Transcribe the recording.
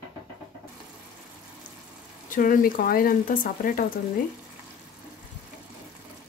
చూడండి, మీకు ఆయిల్ అంతా సపరేట్ అవుతుంది.